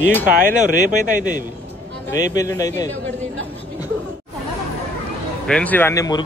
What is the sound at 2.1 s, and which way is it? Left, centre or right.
Speech, centre.